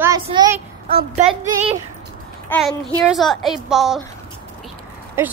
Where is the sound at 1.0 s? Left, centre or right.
Right.